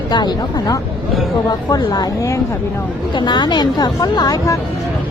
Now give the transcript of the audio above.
กลๆเนาะค่ะเนาะ เพราะว่าคนหลายแฮงค่ะพี่น้อง ก็หนาแน่นค่ะ คนหลายค่ะ